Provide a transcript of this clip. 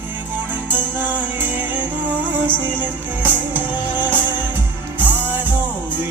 உடம்பெல்லாம் ஏதோ சிலிர்க்குது.